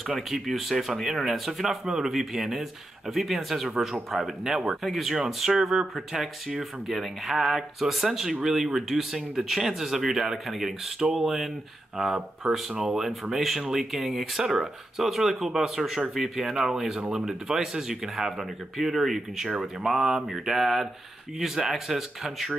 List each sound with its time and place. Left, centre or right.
0.0 s speech: centre